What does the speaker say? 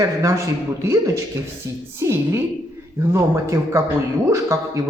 Наші будиночки всі цілі, гномики в капелюшках і.